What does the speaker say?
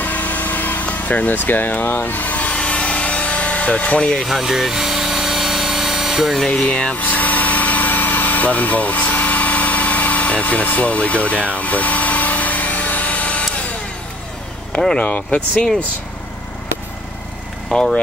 Turn this guy on. So 2800, 280 amps, 11 volts. And it's gonna slowly go down, but I don't know. That seems all right.